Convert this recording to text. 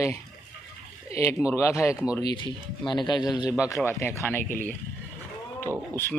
एक मुर्गा था, एक मुर्गी थी। मैंने कहा चल ज़िबा करवाते हैं खाने के लिए, तो उसमें।